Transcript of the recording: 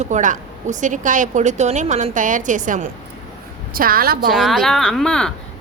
కూడా ఉసిరికాయ పొడితోనే మనం తయారు చేసాము. చాలా బాగుంది. చాలా అమ్మ.